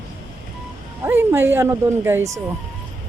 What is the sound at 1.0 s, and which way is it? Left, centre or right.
Speech, centre.